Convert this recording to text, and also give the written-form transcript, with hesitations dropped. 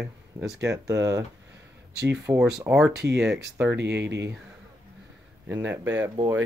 It's got the GeForce RTX 3080 in that bad boy.